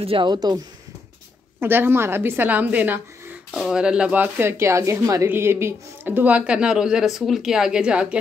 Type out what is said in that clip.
जाओ तो उधर हमारा भी सलाम देना और अल्लाह पाक के आगे हमारे लिए भी दुआ करना, रोज़े रसूल के आगे जाके।